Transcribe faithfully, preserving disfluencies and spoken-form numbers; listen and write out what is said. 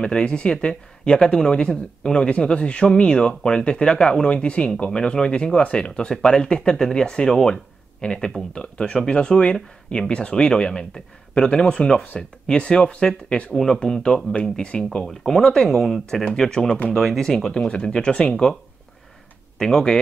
trescientos diecisiete y acá tengo uno veinticinco, uno veinticinco. Entonces, si yo mido con el tester acá, uno veinticinco menos uno veinticinco da cero. Entonces, para el tester tendría cero volt en este punto. Entonces yo empiezo a subir y empieza a subir, obviamente. Pero tenemos un offset y ese offset es uno punto veinticinco volt. Como no tengo un setenta y ocho uno punto veinticinco, tengo un setenta y ocho cinco, tengo que